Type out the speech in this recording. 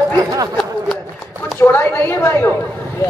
भी हो गया, कुछ छोड़ा ही नहीं है भाइयों।